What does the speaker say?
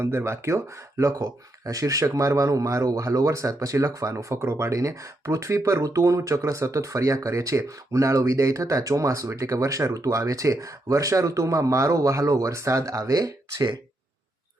15 વાક્યો લખો. શીર્ષક મારવાનું, મારો વહાલો વરસાદ, પછી લખવાનું ફકરો પાડીને. પૃથ્વી પર ઋતુઓનું ચક્ર સતત ફર્યા કરે છે. ઉનાળો વિદાય થતાં ચોમાસું એટલે કે વર્ષા ઋતુ આવે છે. વર્ષા ઋતુમાં મારો વહાલો વરસાદ આવે છે.